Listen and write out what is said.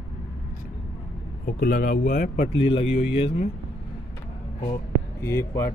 Hook लगा हुआ है, पटली लगी हुई है इसमें, और ये एक पार्ट।